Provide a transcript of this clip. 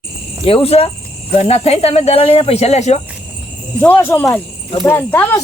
એવું છે? ઘરના થઈને તમે દલાલીના પૈસા લેશો? જોવો સોમાજી, ધંધામાં.